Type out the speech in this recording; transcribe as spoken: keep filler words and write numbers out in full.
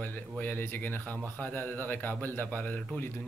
ویلی چې ګنې خامخا دا د دغه کابل دپاره د ټولې دنیا.